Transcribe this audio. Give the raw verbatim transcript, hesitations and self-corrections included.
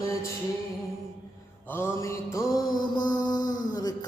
আমি তোমার।